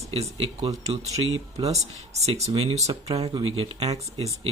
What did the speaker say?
Is equal to 3 plus 6. When you subtract, we get x is